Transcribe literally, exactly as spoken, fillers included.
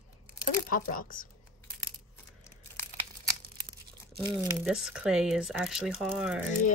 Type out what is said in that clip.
Those are Pop Rocks. Mm, this clay is actually hard. Yeah.